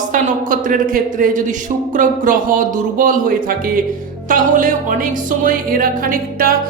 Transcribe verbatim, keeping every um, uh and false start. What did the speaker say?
হস্তা নক্ষত্রের ক্ষেত্রে যদি শুক্র গ্রহ দুর্বল হয়ে থাকে, তাহলে অনেক সময় এরা খানিকটা।